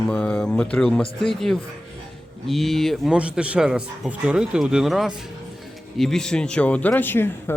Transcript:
Метрил маститів. І можете ще раз повторити один раз. І більше нічого. До речі,